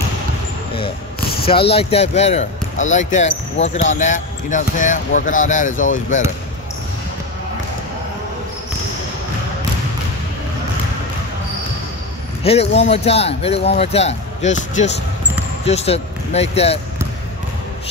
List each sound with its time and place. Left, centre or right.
1.4 s speech: centre
12.4 s speech: centre
15.6 s speech: centre